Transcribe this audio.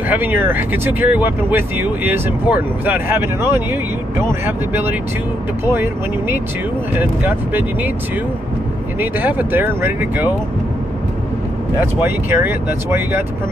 Having your concealed carry weapon with you is important. Without having it on you, you don't have the ability to deploy it when you need to, and God forbid you need to, you need to have it there and ready to go. That's why you carry it. That's why you got the